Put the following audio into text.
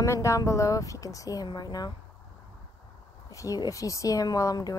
Comment down below if you can see him right now. If you see him while I'm doing.